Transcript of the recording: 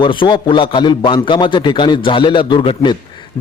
वर्सोवा पुलाखालील बांधकामाच्या ठिकाणी झालेल्या दुर्घटनेत.